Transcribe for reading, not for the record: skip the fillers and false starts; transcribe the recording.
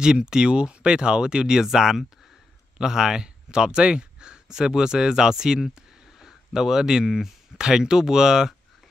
Njimv diux beiv taux wuov diuh ndie-nzaanx lorz haaix zorpc zengv, se mbuo se nzaaux sin, ndau wuov ninh tengx duqv mbuo.